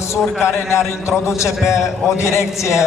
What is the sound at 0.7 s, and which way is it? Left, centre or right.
A man's voice, left.